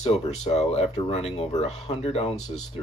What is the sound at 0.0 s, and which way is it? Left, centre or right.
Speech, left.